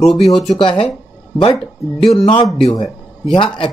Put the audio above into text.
भी हो चुका है, but due not due है। यहाँ।